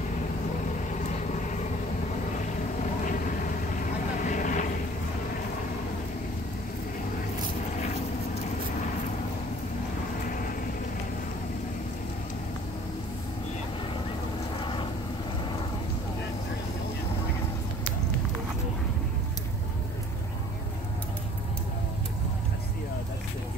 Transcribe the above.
That's the.